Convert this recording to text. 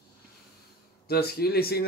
Dus jullie zien.